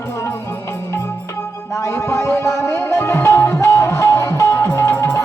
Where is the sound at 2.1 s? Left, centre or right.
Left.